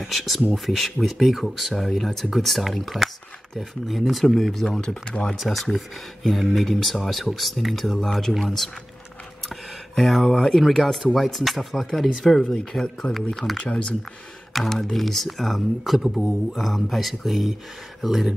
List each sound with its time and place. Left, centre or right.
0.0 s speech: centre
4.7 s speech: left
5.3 s speech: centre
13.0 s speech: left
13.4 s speech: centre